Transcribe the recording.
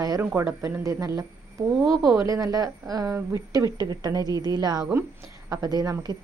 പയറും കുടപ്പനും നല്ല പൂ പോലെ നല്ല വിട്ട് വിട്ട് കിട്ടണ രീതിയിലാകും. അപ്പോൾ ദേ നമുക്ക്.